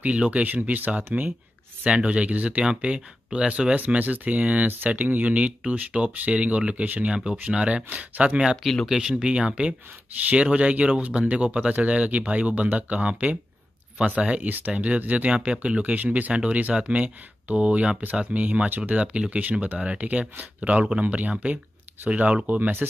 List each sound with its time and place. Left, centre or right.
0.0 s speech: right
1.8 s speech: centre
8.6 s speech: centre
9.1 s speech: centre
22.6 s speech: right